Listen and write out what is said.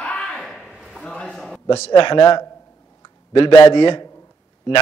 بس إحنا بالبادية.